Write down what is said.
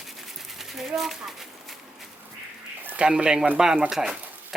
เมโรค่ะ กันแมลงวันบ้านมาไข่